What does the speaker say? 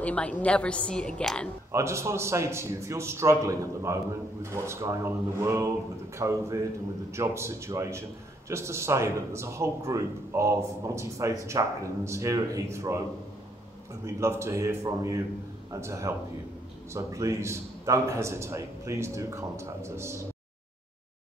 They might never see again. I just want to say to you, if you're struggling at the moment with what's going on in the world, with the COVID and with the job situation, just to say that there's a whole group of multi-faith chaplains here at Heathrow, and we'd love to hear from you and to help you. So please don't hesitate, please do contact us.